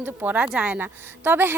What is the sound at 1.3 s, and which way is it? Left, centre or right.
Speech, right.